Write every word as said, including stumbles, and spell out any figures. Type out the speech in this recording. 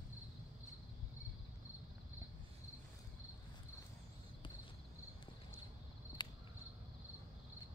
(no speech)